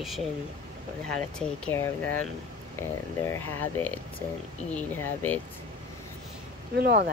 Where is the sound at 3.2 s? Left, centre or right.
Centre.